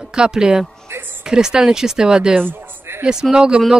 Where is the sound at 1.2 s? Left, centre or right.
Centre.